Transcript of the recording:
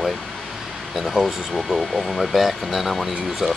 And the hoses will go over my back, and then I'm going to use a